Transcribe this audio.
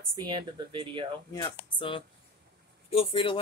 That's the end of the video. Yeah, so feel free to